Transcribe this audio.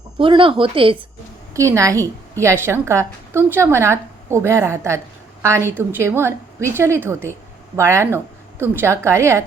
पूर्ण होतेच की नाही या शंका तुमच्या मनात उभ्या राहतात आणि तुमचे मन विचलित होते. बाळांनो, तुमच्या कार्यात.